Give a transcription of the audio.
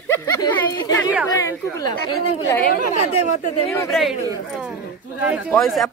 ଏଙ୍କୁ ବୁଲା, ଏଙ୍କୁ ବୁଲା, new bride. ପଇସା।